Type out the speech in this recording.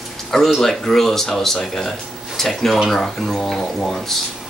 I really like Gorillaz, how it's like a techno and rock and roll all at once.